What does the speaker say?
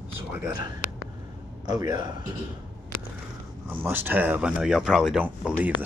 So I got, oh yeah, I must have. I know y'all probably don't believe the